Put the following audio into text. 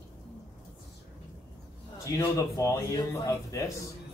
Do you know the volume of this?